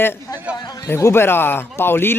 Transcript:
Recupera Paolillo.